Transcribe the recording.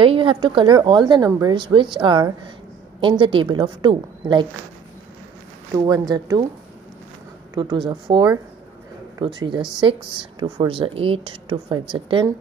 Here you have to color all the numbers which are in the table of 2, like 2 1s are 2, 2 2s are 4, 2 3s are 6, 2 4s are 8, 2 5s are 10.